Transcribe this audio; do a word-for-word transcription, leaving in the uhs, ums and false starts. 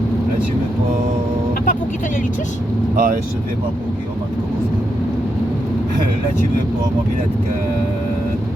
Lecimy po... A papugi to nie liczysz? A, jeszcze dwie papugi, o matko boska. Lecimy po mobiletkę.